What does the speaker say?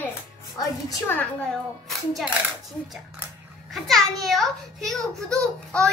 유치원 안 가요. 진짜예요, 진짜. 가짜 아니에요. 그리고 구독.